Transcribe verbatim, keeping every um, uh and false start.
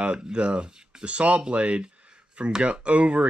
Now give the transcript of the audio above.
Uh, the, the saw blade from go over.